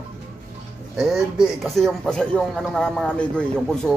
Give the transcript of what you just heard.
Eh, di, kasi yung ano nga mga amigo eh, yung konsumo.